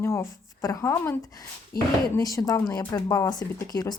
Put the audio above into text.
Нього в пергамент. І нещодавно я придбала собі такий.